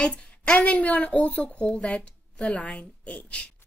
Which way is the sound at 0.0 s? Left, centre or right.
Left.